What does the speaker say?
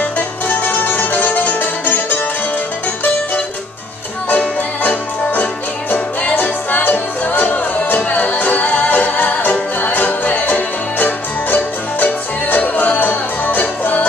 When this life is over, I'll fly away to a home.